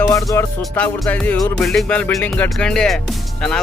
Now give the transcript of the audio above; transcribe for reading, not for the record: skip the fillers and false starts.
ಹೊಡೆದು ಹೊಡೆದು ಸುಸ್ತಾಗ್ಬಿಡ್ತಾ ಇದೀವಿ. ಇವ್ರು ಬಿಲ್ಡಿಂಗ್ ಮೇಲೆ ಬಿಲ್ಡಿಂಗ್ ಕಟ್ಕೊಂಡು ಚೆನ್ನಾಗಿ.